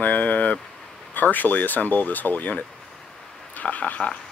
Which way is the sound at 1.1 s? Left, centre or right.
Left.